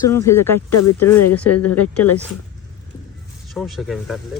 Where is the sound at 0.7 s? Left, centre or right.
Left.